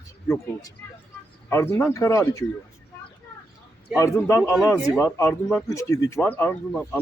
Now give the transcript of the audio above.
Yok olacak. Ardından Karaali Köyü var. Ardından Yani bu Alazi var. Ardından Üçgedik var. Ardından